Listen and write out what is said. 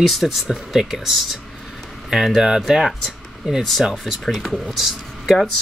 Least it's the thickest. And that in itself is pretty cool. It's got